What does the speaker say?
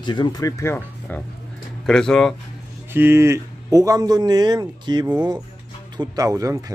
Didn't prepare. 그래서 he 오감도님 give 2000.